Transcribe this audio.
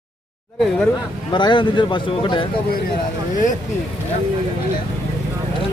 మరి దించారు ఫస్ట్ ఒకటే.